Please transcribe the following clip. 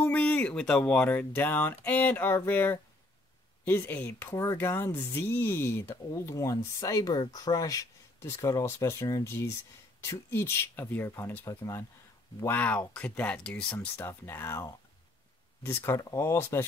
Me with the water down, and our rare is a Porygon Z, the old one, Cybercrush. Discard all special energies to each of your opponent's Pokemon. Wow, could that do some stuff now? Discard all special